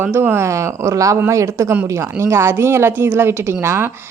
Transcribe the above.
வந்து ஒரு லாபமாக எடுத்துக்க முடியும். நீங்கள் அதையும் எல்லாத்தையும் இதில் விட்டுட்டிங்கன்னா.